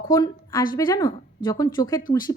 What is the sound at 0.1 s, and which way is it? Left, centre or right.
A woman's voice, centre.